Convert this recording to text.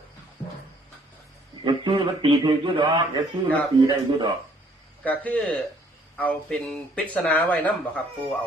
เอฟซีมันตีถืกอยู่ดอก เอฟซีมันตีได้อยู่ดอก ก็คือเอาเป็นปริศนาไว้นำบ่ครับปู่ เอ